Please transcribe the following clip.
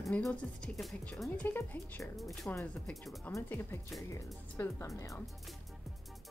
Maybe I'll just take a picture. Let me take a picture. Which one is the picture? I'm gonna take a picture here. This is for the thumbnail.